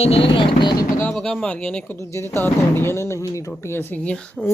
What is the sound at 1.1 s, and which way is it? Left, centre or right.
Speech, centre.